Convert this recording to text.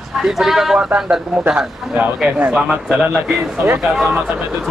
Diberi kekuatan dan kemudahan. Ya, oke. Selamat jalan lagi. Semoga selamat sampai tujuan.